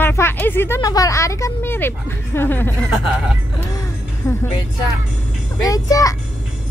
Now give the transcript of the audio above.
Faiz itu Noval Ari kan mirip. Beca. Beca.